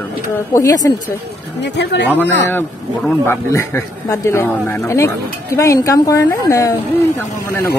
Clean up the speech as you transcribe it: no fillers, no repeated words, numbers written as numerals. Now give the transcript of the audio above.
পঢ়ি আছে নিশ্চয়? পঢ়া মানে বৰ্তমান বাদ দিলে। বাদ দিলে। এনে কিবা ইনকাম কৰে নে? ইনকাম মানে।